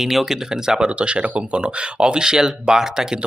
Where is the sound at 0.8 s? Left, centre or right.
Right.